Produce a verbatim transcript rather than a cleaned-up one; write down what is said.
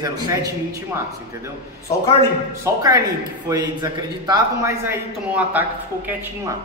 zero sete me intimasse, entendeu? Só o Carlinhos. Só o Carlinhos, que foi desacreditado, mas aí tomou um ataque e ficou quietinho lá.